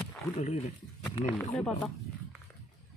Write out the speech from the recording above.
ขุดเอาเลยเลย เน้น ขุดเลยบ่ต้อง